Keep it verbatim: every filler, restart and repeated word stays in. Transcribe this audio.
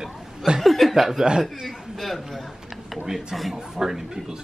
That bad. That bad. Over here talking about farting in people's.